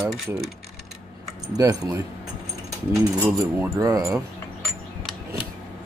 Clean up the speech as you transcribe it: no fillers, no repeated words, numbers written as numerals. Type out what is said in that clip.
So it definitely can use a little bit more drive.